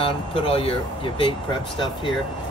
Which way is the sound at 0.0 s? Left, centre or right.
Centre.